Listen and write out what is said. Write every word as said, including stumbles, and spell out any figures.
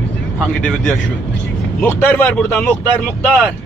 Hangi devirde yaşıyor? Muhtar var burada, muhtar, muhtar.